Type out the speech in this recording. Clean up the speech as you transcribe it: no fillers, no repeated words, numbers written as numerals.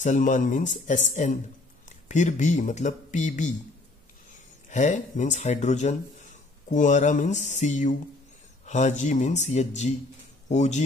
Salman means SN, फिर भी मतलब PB, है means hydrogen, Kunwara means Cu, Haji means Hg, OG।